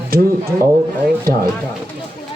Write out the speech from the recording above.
Do or die.